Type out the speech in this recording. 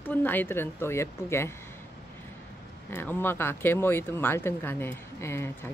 예쁜 아이들은 또 예쁘게 엄마가 계모이든 말든 간에 잘.